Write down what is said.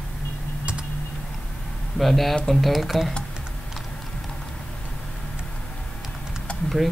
Baada ya hapo nitaweka break.